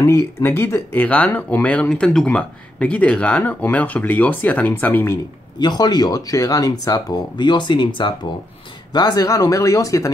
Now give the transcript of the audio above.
נגיד ערן אומר, ניתן דוגמה, נגיד ערן אומר עכשיו ליוסי אתה נמצא מימיני. יכול להיות שערן נמצא פה ויוסי נמצא פה, ואז ערן אומר ליוסי אתה